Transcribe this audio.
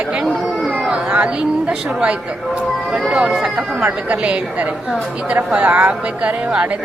Second ಅಲ್ಲಿಂದ ಶುರುವಾಯಿತು. But ಅವ್ರು ಸಂಕಲ್ಪ ಮಾಡ್ಬೇಕಾದ್ರೆ ಹೇಳ್ತಾರೆ, ಈ ಥರ ಆಗ್ಬೇಕಾದ್ರೆ.